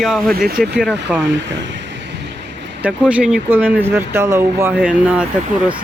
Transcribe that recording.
Ягоди, це піраканта. Також я ніколи не звертала уваги на таку рослину.